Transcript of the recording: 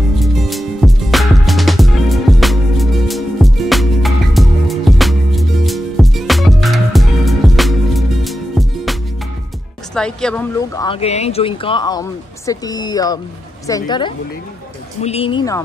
Like कि अब हम लोग आ गए हैं जो इनका सिटी सेंटर है, मुलिनी नाम।